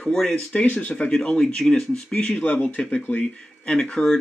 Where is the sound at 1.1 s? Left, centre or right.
Centre.